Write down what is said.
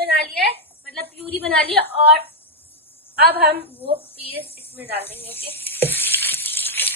बना लिया है, मतलब प्यूरी बना लिया, और अब हम वो पेस्ट इसमें डाल देंगे। ओके।